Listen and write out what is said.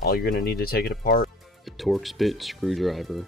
All you're going to need to take it apart, a Torx bit screwdriver.